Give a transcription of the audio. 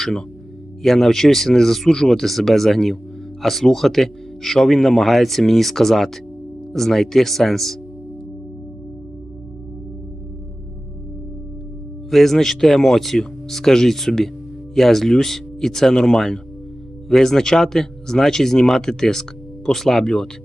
Я навчився не засуджувати себе за гнів, а слухати, що він намагається мені сказати, знайти сенс. Визначте емоцію, скажіть собі: я злюсь, і це нормально. Визначати значить знімати тиск, послаблювати.